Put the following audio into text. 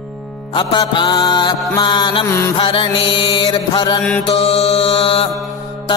अपपाप्मानं भरणीर्भरन्तो।